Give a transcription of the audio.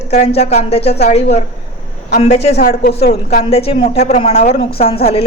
शेतकऱ्यांच्या कांद्याच्या चाळीवर आंब्याचे झाड कोसळून कांद्याचे मोठ्या प्रमाणावर नुकसान झालेले.